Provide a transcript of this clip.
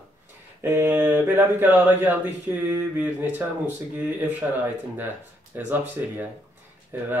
بئله بیر قرارا گلدیک کی، بیر نئچه موسیقی ائو شرایطینده ضبط ائله‌یک و